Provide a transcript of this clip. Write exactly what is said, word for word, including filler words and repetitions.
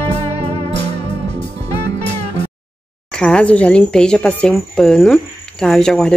Casa, eu já limpei, já passei um pano, tá? Eu já guardei.